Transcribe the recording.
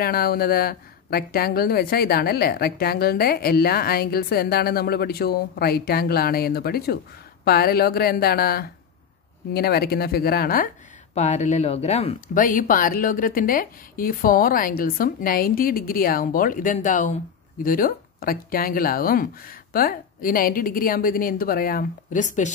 ആവുന്നത്? റെക്റ്റാങ്കിൾ എന്ന് വെച്ചാൽ ഇതാണല്ലേ. റെക്റ്റാങ്കിളിന്റെ എല്ലാ ആംഗിൾസും എന്താണെന്ന് നമ്മൾ പഠിച്ചു? റൈറ്റ് ആംഗിൾ ആണ് എന്ന് പഠിച്ചു. പാരലോഗ്രം എന്താണ്? ഇങ്ങനെ വരയ്ക്കുന്ന ഫിഗറാണ് പാരലലോഗ്രം. അപ്പോൾ ഈ പാരലോഗ്രത്തിന്റെ ഈ 4 ആംഗിൾസും 90 ഡിഗ്രി ആകുമ്പോൾ ഇതെന്താവും? ഇതൊരു റെക്റ്റാങ്കിൾ ആകും. അപ്പോൾ ഈ 90 ഡിഗ്രി ആകുമ്പോൾ ഇതിനെ എന്ത് പറയാം? ഒരു സ്പെഷ്യൽ